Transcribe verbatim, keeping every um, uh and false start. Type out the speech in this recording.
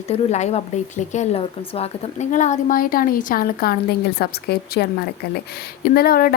ഒരു ലൈവ് അപ്ഡേറ്റിലേക്ക് എല്ലാവർക്കും സ്വാഗതം. നിങ്ങൾ ആദ്യമായിട്ടാണ് ഈ ചാനൽ കാണുന്നതെങ്കിൽ സബ്സ്ക്രൈബ് ചെയ്യാൻ മറക്കല്ലേ. ഇന്നലെ ഒരു.